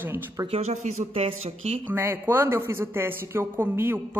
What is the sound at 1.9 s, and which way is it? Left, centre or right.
Speech, right.